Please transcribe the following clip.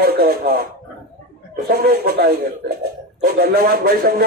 करा था, तो सब लोग बताएंगे। तो धन्यवाद भाई सब लोग।